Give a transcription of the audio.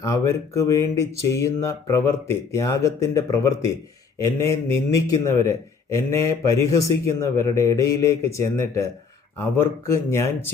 അവർക്ക് വേണ്ടി ചെയ്യുന്ന പ്രവൃത്തി, ത്യാഗത്തിന്റെ പ്രവൃത്തി, എന്നെ നിന്ദിക്കുന്നവർ, എന്നെ പരിഹസിക്കുന്നവരുടെ ഇടയിലേക്ക് ചെന്നിട്ട് അവർക്ക് ഞാൻ